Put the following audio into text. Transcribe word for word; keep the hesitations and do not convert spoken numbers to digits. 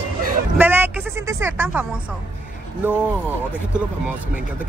Bebé, ¿qué se siente ser tan famoso? No, déjate lo famoso, me encanta.